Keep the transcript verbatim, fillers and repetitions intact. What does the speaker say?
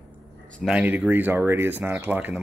It's ninety degrees already. It's nine o'clock in the